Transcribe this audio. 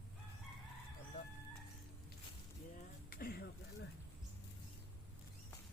Wala. Yeah. Okay na.